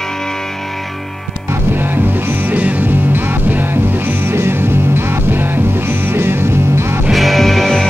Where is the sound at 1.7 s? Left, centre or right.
Right.